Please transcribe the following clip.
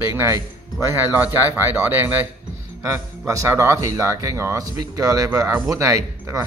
Điện này với hai loa trái phải đỏ đen đây ha. Và sau đó thì là cái ngõ speaker level output này, tức là.